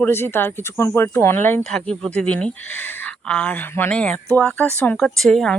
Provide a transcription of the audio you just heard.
করেছি, তার কিছুক্ষণ পর একটু অনলাইন থাকি প্রতিদিনই। আর মানে এত আকাশ চমকাচ্ছে।